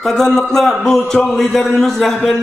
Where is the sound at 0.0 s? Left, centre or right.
Centre.